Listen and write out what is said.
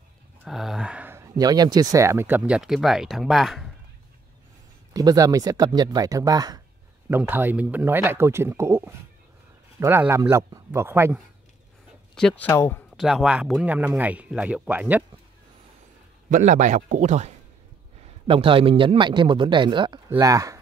Nhiều anh em chia sẻ mình cập nhật cái vải tháng 3. Thì bây giờ mình sẽ cập nhật vải tháng 3. Đồng thời mình vẫn nói lại câu chuyện cũ. Đó là làm lộc và khoanh trước sau ra hoa 45 năm ngày là hiệu quả nhất. Vẫn là bài học cũ thôi. Đồng thời mình nhấn mạnh thêm một vấn đề nữa là.